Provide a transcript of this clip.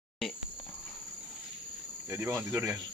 Jadi bangun tidur, guys.